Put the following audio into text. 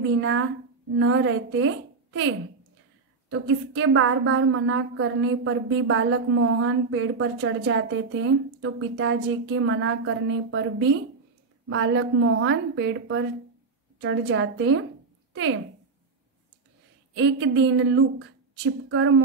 बिना न रहते थे। तो किसके बार बार मना करने पर भी बालक मोहन पेड़ पर चढ़ जाते थे? तो पिताजी के मना करने पर भी बालक मोहन पेड़ पर चढ़ जाते थे। एक दिन लुक छिपकर।